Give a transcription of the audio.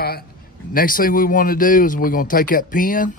All right. Next thing we want to do is we're going to take that pin.